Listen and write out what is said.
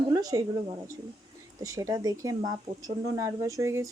সেইগুলো ভরা ছিল। তো সেটা দেখে মা প্রচণ্ড নার্ভাস হয়ে গেছে।